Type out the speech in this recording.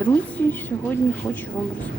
Друзі, сьогодні хочу вам розповісти.